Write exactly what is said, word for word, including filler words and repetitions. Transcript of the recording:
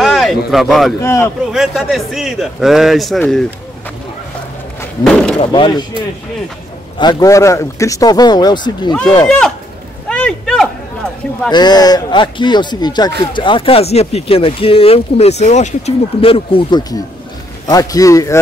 No trabalho. Aproveita a descida. É isso aí. Muito trabalho. Agora, Cristovão, é o seguinte, ó. É, aqui é o seguinte, aqui, a casinha pequena aqui, eu comecei, eu acho que eu tive no primeiro culto aqui. Aqui.